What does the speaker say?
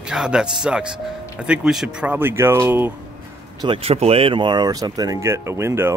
God, that sucks. I think we should probably go to like AAA tomorrow or something and get a window.